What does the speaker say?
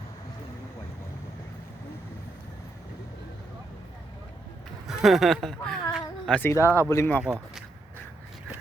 Ah, sige daw, habulin mo ako.